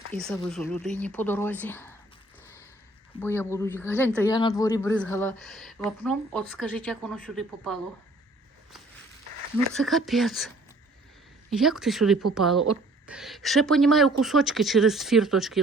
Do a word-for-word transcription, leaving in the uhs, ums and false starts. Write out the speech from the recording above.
І завезу людині по дорозі. Бо я буду їхати. Гляньте, я на дворі бризгала вапном. От скажіть, як воно сюди попало. Ну, це капець. Як ти сюди попало? От ще понімаю кусочки через фірточки.